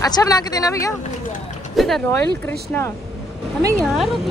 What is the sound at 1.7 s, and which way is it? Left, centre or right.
Speech, centre.